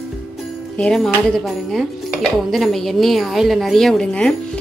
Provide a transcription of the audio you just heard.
நிறம் மாறுது பாருங்கள். இப்போ வந்து நம்ம எண்ணெயை ஆயிலில் நிறைய விடுங்க.